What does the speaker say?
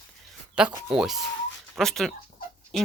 Так ось. Просто.